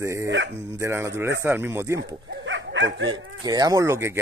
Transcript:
De la naturaleza al mismo tiempo, porque creamos lo que